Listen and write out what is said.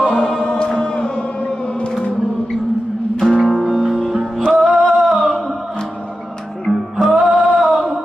Oh, oh.